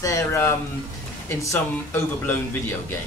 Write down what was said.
They're in some overblown video game.